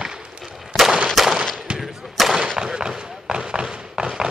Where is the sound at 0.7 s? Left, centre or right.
Centre.